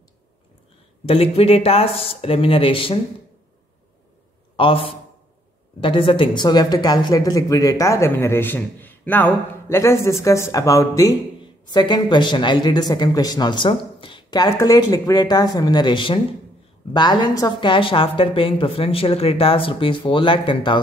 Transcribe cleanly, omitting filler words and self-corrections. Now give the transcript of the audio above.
The liquidator's remuneration of, that is the thing. So we have to calculate the liquidator remuneration. Now let us discuss about the second question. I'll read the second question also. Calculate liquidator's remuneration. Balance of cash after paying preferential creditors rupees 4,10,000.